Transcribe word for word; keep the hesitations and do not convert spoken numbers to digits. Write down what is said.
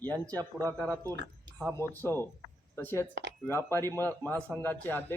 यांच्या पुढाकारातून हा महोत्सव, तसेच व्यापारी म महासंघाचे अध्यक्ष.